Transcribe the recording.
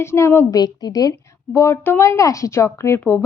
নামক ব্যক্তিদের বর্তমান রাশিচক্রের প্রভাব।